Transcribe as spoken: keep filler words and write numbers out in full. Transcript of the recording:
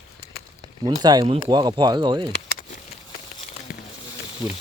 หมุนใส่หมุนขวากับพ่อคือเก่าเด้ พุ่น